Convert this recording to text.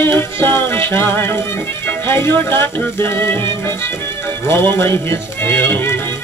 Sunshine, pay your doctor bills, throw away his pills.